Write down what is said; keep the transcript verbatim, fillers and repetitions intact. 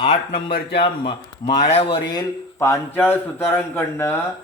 आठ नंबरच्या मा माळ्यावरील पांचाळ सुतारांकडनं.